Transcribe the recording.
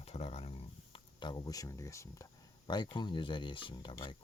돌아가는다고 보시면 되겠습니다. 마이콤은 이 자리에 있습니다. 마이콤.